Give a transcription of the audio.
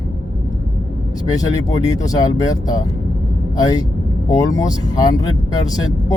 Especially po dito sa Alberta ay almost 100% po.